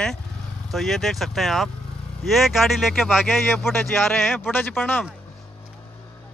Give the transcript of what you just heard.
तो ये देख सकते हैं आप, ये गाड़ी लेके भागे, ये बूढ़े जी आ रहे हैं। बूढ़े जी प्रणाम।